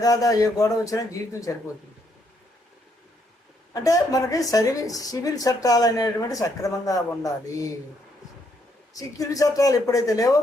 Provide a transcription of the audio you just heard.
తగాదా ఏ గొడవ వచ్చినా జీవితం సరిపోతుంది. అంటే మనకి సివిల్ చట్టాలు అనేటువంటి సక్రమంగా ఉండాలి. సివిల్ చట్టాలు ఎప్పుడైతే లేవో.